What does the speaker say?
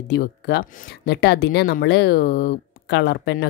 വെക്കുക. എന്നിട്ട് അതിനെ നമ്മൾ കളർ പെന്നൊക്കെ.